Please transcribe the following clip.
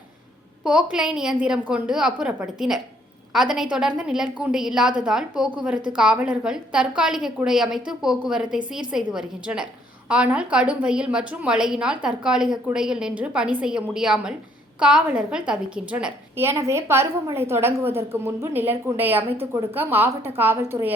போக்லைன் இயந்திரம் கொண்டு அப்புறப்படுத்தினர். அதனைத் தொடர்ந்து நிழற்கூண்டு இல்லாததால் போக்குவரத்து காவலர்கள் தற்காலிக குடை அமைத்து போக்குவரத்தை சீர் செய்து வருகின்றனர். ஆனால் கடும் வெயில் மற்றும் மழையினால் தற்காலிக குடையில் நின்று பணி செய்ய முடியாமல் காவலர்கள் தவிக்கின்றனர். எனவே பருவமழை தொடங்குவதற்கு முன்பு நிழற்குண்டை அமைத்துக் கொடுக்க மாவட்ட காவல்துறை.